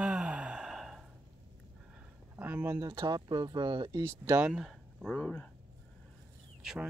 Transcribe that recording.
I'm on the top of East Dunn Road, trying.